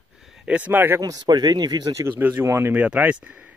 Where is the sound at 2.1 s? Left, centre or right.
Right.